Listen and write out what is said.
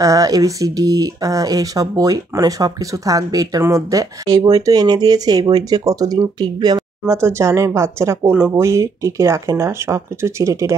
ABCD এইসব বই, মানে সব কিছু থাকবে এটার মধ্যে। এই বই তো এনে দিয়েছে, এই বই যে কতদিন টিকবে আমরা তো জানেন, বাচ্চারা কোনো বই টিকে রাখে না, সব কিছু ছিঁড়ে টিড়ে।